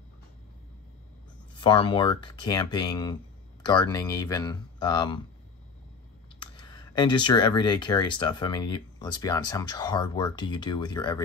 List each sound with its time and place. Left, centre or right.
1.5 s speech: centre
6.4 s speech: centre